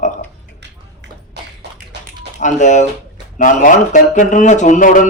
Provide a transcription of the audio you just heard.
ஆஹா. அந்த நான் வாழும் கற்கண்டுன்னு சொன்ன உடனே.